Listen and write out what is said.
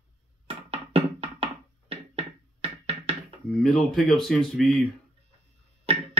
Middle pickup seems to be